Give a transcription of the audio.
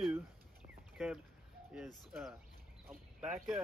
Okay, is back up.